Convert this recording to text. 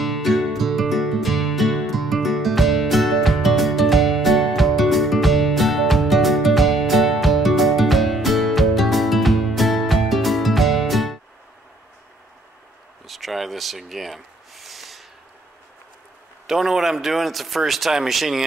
Let's try this again. Don't know what I'm doing. It's the first time machining.